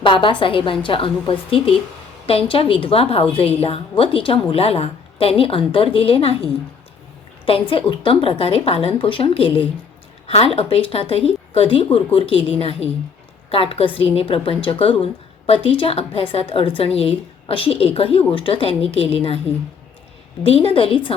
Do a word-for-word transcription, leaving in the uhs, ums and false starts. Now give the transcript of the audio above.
बाबासाहेबांच्या अनुपस्थितीत त्यांच्या विधवा भावजईला व तिच्या मुलाला त्यांनी अंतर दिले नाही. त्यांचे उत्तम प्रकारे पालनपोषण केले. हाल अपेष्टातही कधी कुरकुर केली नाही. काटकसरीने प्रपंच करून पतीच्या अभ्यासात अडचण येईल अशी एकही गोष्ट त्यांनी केली नाही. दीनदलित.